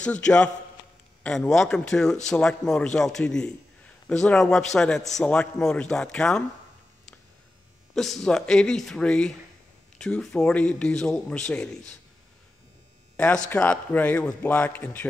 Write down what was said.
This is Jeff, and welcome to Select Motors Ltd. Visit our website at selectmotors.com. This is a 83 240 diesel Mercedes. Ascot gray with black interior.